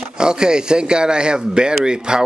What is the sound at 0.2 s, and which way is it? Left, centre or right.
Speech, right.